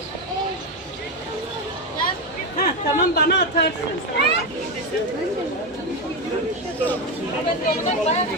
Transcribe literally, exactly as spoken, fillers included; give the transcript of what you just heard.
Ha tamam, bana atarsın.